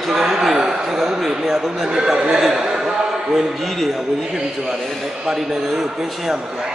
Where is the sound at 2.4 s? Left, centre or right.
Centre.